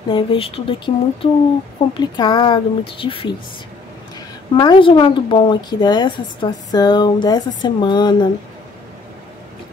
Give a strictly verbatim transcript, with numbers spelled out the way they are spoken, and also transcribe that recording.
Né? Vejo tudo aqui muito complicado, muito difícil. Mas o lado bom aqui dessa situação, dessa semana,